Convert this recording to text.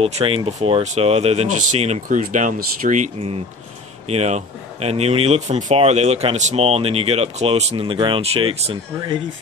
Train before, so other than just seeing them cruise down the street and, you know, and when you look from far, they look kind of small, and then you get up close, and then the ground shakes. And We're 80